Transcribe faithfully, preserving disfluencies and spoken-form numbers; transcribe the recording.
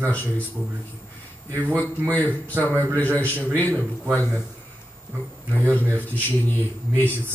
Нашей республики. И вот мы в самое ближайшее время, буквально, ну, наверное, в течение месяца,